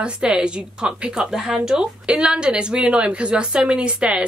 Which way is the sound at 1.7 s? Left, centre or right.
Right.